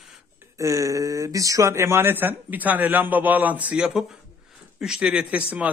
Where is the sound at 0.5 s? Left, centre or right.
Right.